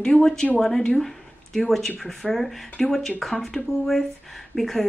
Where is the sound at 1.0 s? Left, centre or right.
Centre.